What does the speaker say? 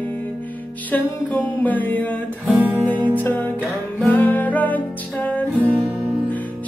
ฉันคงไม่อาจทำให้เธอกลับมารักฉัน